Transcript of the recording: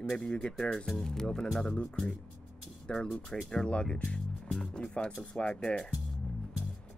Maybe you get theirs and you open another loot crate. Their loot crate, their luggage. You find some swag there.